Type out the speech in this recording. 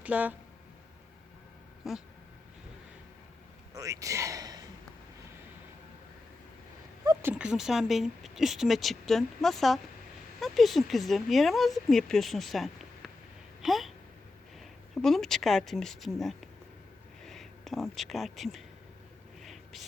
La. Hı. Ne yaptın kızım sen benim üstüme çıktın? Masal. Ne yapıyorsun kızım? Yaramazlık mı yapıyorsun sen? He? Bunu mu çıkartayım üstünden? Tamam, çıkartayım. Bir